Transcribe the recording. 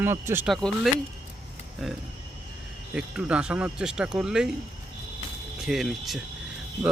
চেষ্টা করলেই, একটু ডাঁসানোর চেষ্টা করলেই খেয়ে নিচ্ছে।